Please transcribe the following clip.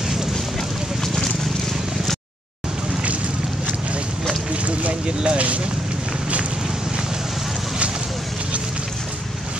Main game.